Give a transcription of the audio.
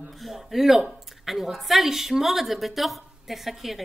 לא. אני רוצה לשמור את זה בתוך, תחכי רגע.